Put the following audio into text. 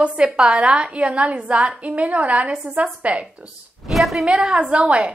Você parar e analisar e melhorar nesses aspectos. E a primeira razão é: